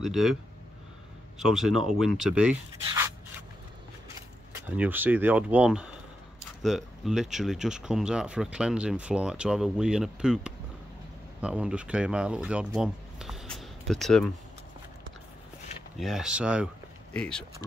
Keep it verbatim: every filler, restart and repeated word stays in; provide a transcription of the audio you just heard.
They do. It's obviously not a winter bee, and you'll see the odd one that literally just comes out for a cleansing flight to have a wee and a poop. That one just came out, look at the odd one. But um, yeah, so it's